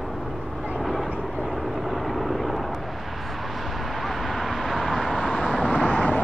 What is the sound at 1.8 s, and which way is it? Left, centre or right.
Vehicle, centre.